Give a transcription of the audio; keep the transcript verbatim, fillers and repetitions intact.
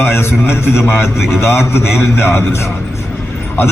സുന്നത്ത് ജമാഅത്ത് യഥാർത്ഥ ദീനിന്റെ ആദർശം. അത്.